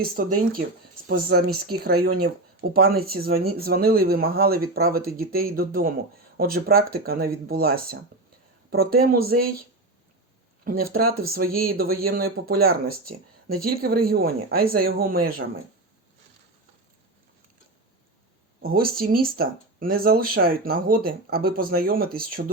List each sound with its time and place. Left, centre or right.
0.0 s speech: right
10.6 s speech: right
18.6 s speech: right